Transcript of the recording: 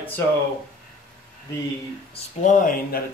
So the spline that